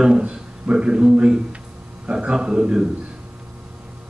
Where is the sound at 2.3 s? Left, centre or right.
Centre.